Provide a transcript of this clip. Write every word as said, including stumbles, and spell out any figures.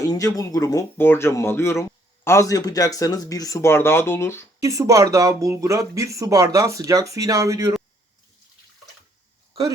İnce bulgurumu borcamıma alıyorum. Az yapacaksanız bir su bardağı da olur. iki su bardağı bulgura bir su bardağı sıcak su ilave ediyorum.